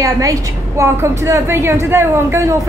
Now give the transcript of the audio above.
Welcome to the video. Today we're going off.